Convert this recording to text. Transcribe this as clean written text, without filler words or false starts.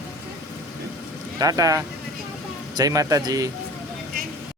ટાટા, જય માતાજી.